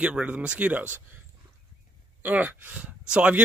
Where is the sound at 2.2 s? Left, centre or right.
Right.